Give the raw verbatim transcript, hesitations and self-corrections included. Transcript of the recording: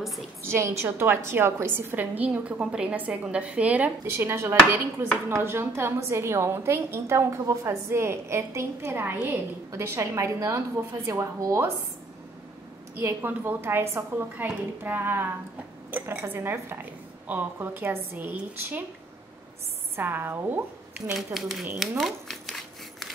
Vocês. Gente, eu tô aqui, ó, com esse franguinho que eu comprei na segunda-feira. Deixei na geladeira, inclusive nós jantamos ele ontem. Então, o que eu vou fazer é temperar ele. Vou deixar ele marinando, vou fazer o arroz. E aí, quando voltar, é só colocar ele pra, pra fazer na air fryer. Ó, coloquei azeite, sal, pimenta do reino.